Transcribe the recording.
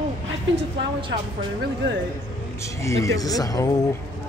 Oh, I've been to Flower Child before. They're really good. Jeez, this is a whole.